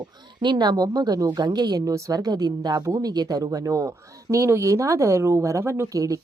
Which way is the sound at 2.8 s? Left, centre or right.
Right.